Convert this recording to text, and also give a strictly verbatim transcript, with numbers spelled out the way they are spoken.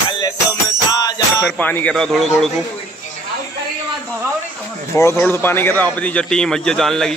कल तुम ताजा। फिर पानी गिर रहा थोड़ा थोड़ा सो थोड़ा थोड़ा सा पानी गिर रहा। अपनी जो टीम है जान लगी।